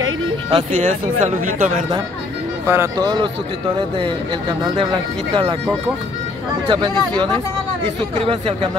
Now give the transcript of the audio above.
Así es, un saludito, ¿verdad? Para todos los suscriptores del canal de Blanquita La Coco. Muchas bendiciones y suscríbanse al canal.